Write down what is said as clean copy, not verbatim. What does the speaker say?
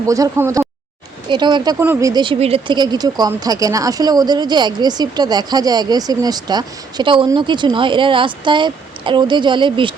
বোঝার ক্ষমতা, এটাও একটা কোনো বিদেশি ব্রিডের থেকে কিছু কম থাকে না। আসলে ওদের যে অ্যাগ্রেসিভটা দেখা যায়, অ্যাগ্রেসিভনেসটা, সেটা অন্য কিছু নয়, এরা রাস্তায় রোদে জলে বৃষ্টি।